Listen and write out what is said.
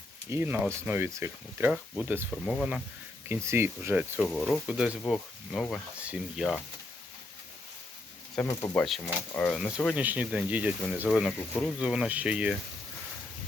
І на основі цих нутрях буде сформована в кінці вже цього року, дасть Бог, нова сім'я. Це ми побачимо. На сьогоднішній день їдять вони зелену кукурудзу, вона ще є.